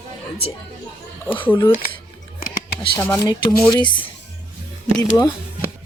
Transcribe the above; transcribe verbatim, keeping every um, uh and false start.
এই যে হলুদ আর সামান্য একটু মরিচ দিব।